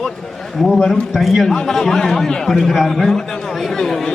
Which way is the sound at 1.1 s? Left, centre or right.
Centre.